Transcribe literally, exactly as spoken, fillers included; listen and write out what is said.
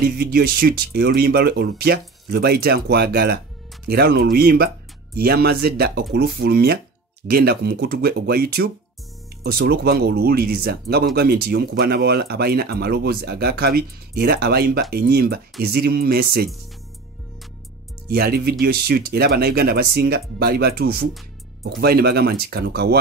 Video shoot ey'oluyimba lwe olupya lwe bayita Nkwagala, era luno oluyimba yamaze dda okulufulumya. Genda ku mukutu gwe ogwa YouTube osobole okuba nga oluwuliriza. Nga bwe ngambye nti y'omu ku baana bawala abalina amaloboozi agakabi era abayimba ennyimba ezirimu message. Yali video shoot, era Bannayuganda abasinga bali batuufu okuvayo ne bagamba nti kano kawa.